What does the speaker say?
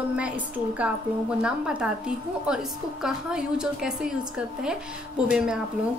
मैं इस टूल का आप लोगों को नाम बताती हूँ और इसको कहाँ यूज और कैसे यूज करते हैं वो भी मैं आप लोगों